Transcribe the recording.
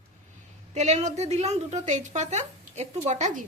তেলের মধ্যে দিলাম দুটো তেজপাতা, একটু গোটা জিরে।